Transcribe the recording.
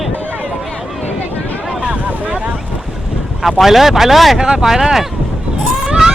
เอาปล่อยเลยปล่อยเลยค่อยๆปล่อยเลย